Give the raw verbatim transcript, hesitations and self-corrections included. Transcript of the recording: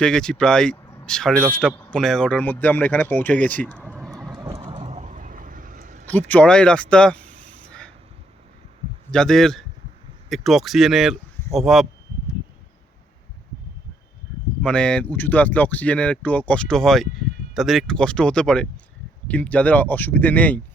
গেছি প্রায় সাড়ে দশটা পৌনে এগারোটার মধ্যে আমরা এখানে পৌঁছে গেছি। খুব চড়াই রাস্তা, যাদের একটু অক্সিজেনের অভাব, মানে উঁচুতে আসলে অক্সিজেনের একটু কষ্ট হয়, তাদের একটু কষ্ট হতে পারে, কিন্তু যাদের অসুবিধে নেই।